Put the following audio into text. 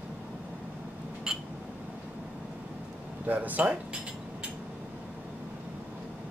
Put that aside.